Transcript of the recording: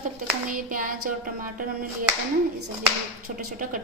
तब तक हमें ये प्याज और टमाटर हमने लिया था ना, ये सभी छोटा छोटा कट।